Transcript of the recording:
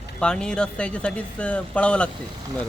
पाणी, रस्ता याच्यासाठीच पळावं लागते.